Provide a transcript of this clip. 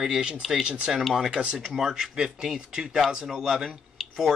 Radiation Station Santa Monica since March 15th, 2011. 4